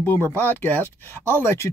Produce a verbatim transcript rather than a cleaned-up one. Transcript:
Boomer Podcast. I'll let you